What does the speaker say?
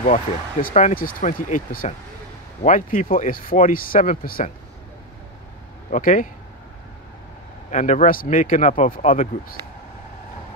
Welfare. Hispanics is 28%. White people is 47%. Okay? And the rest making up of other groups.